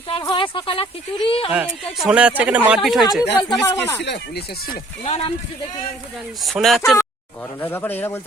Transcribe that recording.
হয় সকালে খিচুড়ি। হ্যাঁ, শোনা যাচ্ছে এখানে মারপিট হয়েছে। পুলিশ এসেছিল? না না, আমি কিছু দেখিনি, আমি কিছু জানি না। শোনা যাচ্ছে। ঘটনার ব্যাপারে এরা বলতে।